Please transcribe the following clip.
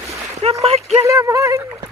Dem mad gyal, man.